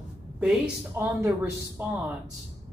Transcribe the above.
Based on the response